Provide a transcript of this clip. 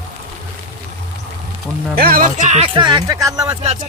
অন্যান্য মার্কেটের থেকে। একটা কাতলা মাছ।